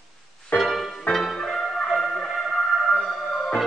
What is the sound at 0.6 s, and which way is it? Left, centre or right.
Music, centre.